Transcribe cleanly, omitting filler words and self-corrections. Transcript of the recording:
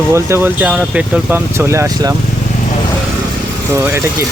বলতে বলতে আমরা পেট্রোল পাম্প চলে আসলাম। তো এটা কি?